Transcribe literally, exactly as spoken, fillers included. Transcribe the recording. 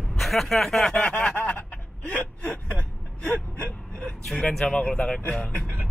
중간 자막으로 나갈 거야.